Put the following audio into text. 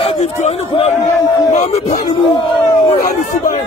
Gift ɔne Konadu maame pa ne mu woyɛ ne suban.